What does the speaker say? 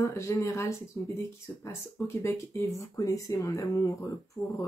Général, c'est une BD qui se passe au Québec et vous connaissez mon amour pour